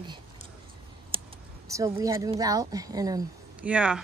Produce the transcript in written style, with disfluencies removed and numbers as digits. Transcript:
So we had to move out and Yeah.